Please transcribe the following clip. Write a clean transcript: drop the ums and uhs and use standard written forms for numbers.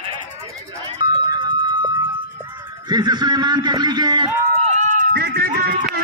फिर से सुलेमान की अगली गेंद, देखते हैं।